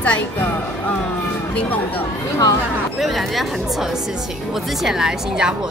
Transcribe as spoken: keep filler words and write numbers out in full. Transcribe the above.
再一个，嗯，柠檬的。好，我跟你们讲一件很扯的事情。我之前来新加坡。